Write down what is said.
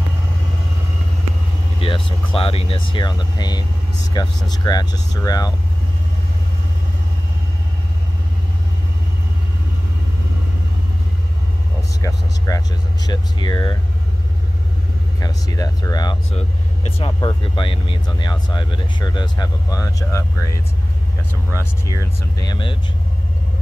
You do have some cloudiness here on the paint, scuffs and scratches throughout. Little scuffs and scratches and chips here. Kind of see that throughout. So it's not perfect by any means on the outside, but it sure does have a bunch of upgrades. Got some rust here and some damage.